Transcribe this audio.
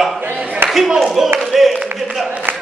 Keep on going to bed and getting up.